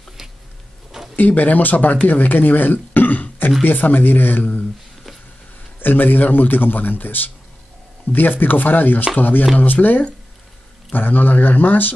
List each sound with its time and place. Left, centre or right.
1.1 s speech: left
5.8 s speech: left